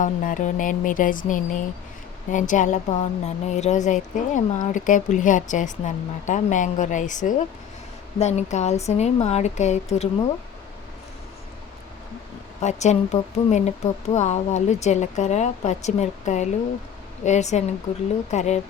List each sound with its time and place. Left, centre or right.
0.0 s a woman's voice: left
12.6 s speech: left